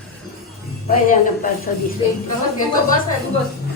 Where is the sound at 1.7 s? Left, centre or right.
Left.